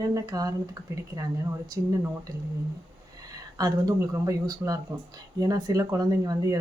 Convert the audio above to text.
என்னென்ன காரணத்துக்கு பிடிக்கிறாங்கன்னு ஒரு சின்ன நோட் எழுதி வைங்க. அது வந்து உங்களுக்கு ரொம்ப யூஸ்ஃபுல்லாக இருக்கும். ஏன்னா சில குழந்தைங்க வந்து.